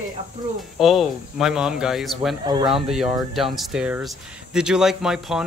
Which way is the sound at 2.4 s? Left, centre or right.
Centre.